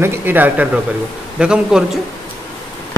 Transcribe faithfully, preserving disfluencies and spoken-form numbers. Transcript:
ନେଇକି ଏଇଟା ଆରେକ୍ଟା ଡ୍ର କରିବ। ଦେଖ, ମୁଁ କରୁଛି।